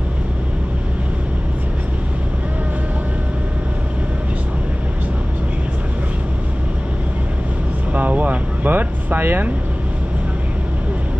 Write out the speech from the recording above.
About what? Bird science.